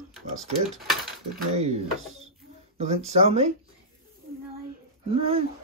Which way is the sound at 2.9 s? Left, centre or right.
Right.